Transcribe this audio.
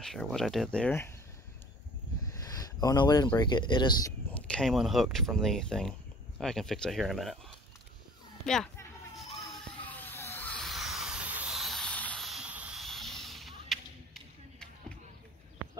Not sure what I did there. Oh no, I didn't break it. It just came unhooked from the thing. I can fix it here in a minute. Yeah.